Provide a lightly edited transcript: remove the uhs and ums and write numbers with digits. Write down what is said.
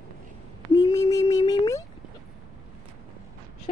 Me, me, me, me, me, me.